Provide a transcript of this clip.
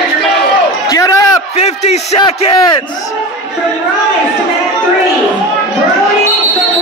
Get up! 50 seconds! From Rice to mat 3. Brody.